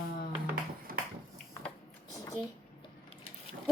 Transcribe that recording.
기계.